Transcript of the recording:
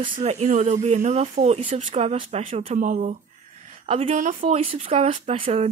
Just to let you know, there'll be another 40 subscriber special tomorrow. I'll be doing a 40 subscriber special.